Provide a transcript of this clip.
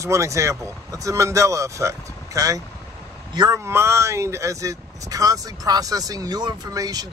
One example. That's the Mandela effect, okay? Your mind, as it's constantly processing new information.